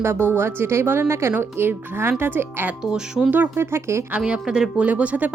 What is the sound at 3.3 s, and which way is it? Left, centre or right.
Speech, right.